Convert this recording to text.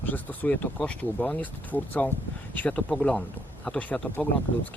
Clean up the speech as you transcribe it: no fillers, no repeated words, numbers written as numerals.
Że stosuje to Kościół, bo on jest twórcą światopoglądu, a to światopogląd ludzki.